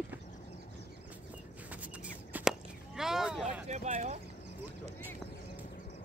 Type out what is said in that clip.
છે ભાઈ હો.